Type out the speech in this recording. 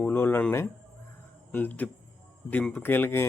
కూలోళ్ళు అండి. దింపుకేలకి.